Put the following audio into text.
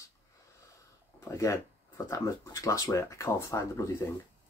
But again, I've got that much glassware, I can't find the bloody thing.